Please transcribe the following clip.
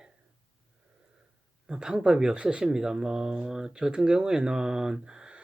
뭐 방법이 없었습니다. 뭐, 저 같은 경우에는